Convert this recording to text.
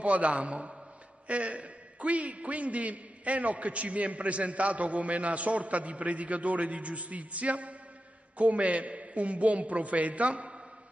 Adamo. Qui quindi Enoch ci viene presentato come una sorta di predicatore di giustizia, come un buon profeta.